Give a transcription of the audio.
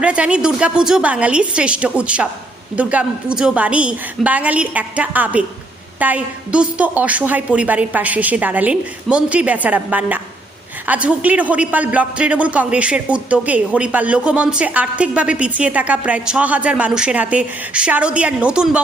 আমরা জানি দুর্গাপুজো বাঙালির শ্রেষ্ঠ উৎসব। দুর্গাপুজো মানেই বাঙালির একটা আবেগ। তাই দুস্থ অসহায় পরিবারের পাশে এসে দাঁড়ালেন মন্ত্রী বেচারাম মান্না। আজ হুগলির হরিপাল ব্লক তৃণমূল কংগ্রেসের উদ্যোগে হরিপাল লোকমঞ্চে আর্থিকভাবে পিছিয়ে থাকা প্রায় ৬,০০০ মানুষের হাতে শারদীয়ার নতুন।